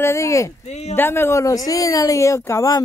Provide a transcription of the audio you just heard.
Le dije, dame golosina, le dije yo, cabal.